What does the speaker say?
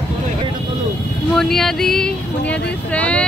মুনিয়াদি, মুনিয়াদির friend.